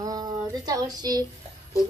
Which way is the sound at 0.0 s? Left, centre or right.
Centre.